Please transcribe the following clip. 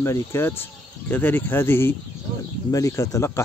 الملكات. كذلك هذه الملكة تلقحت.